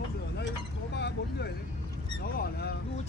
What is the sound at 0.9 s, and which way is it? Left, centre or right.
Speech, left.